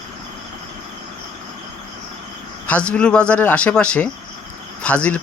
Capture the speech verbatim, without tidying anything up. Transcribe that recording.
ফাজিলপুর বাজারের আশেপাশে ফাজিল।